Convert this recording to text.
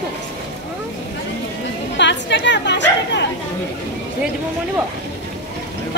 5 টাকা, 5 টাকা। ভেজ মোমো নিবো।